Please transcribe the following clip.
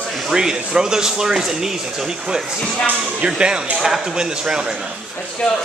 And breathe and throw those flurries and knees until he quits. You're down. You have to win this round right now. Let's go.